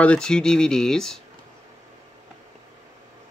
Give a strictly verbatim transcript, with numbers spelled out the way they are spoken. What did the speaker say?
Are the two D V Ds.